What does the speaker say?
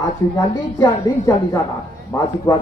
Asuhnya Rizal di sana masih kuat.